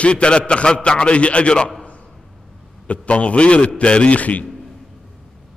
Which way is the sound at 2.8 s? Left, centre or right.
Left.